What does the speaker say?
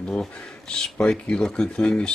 Little spiky looking thing you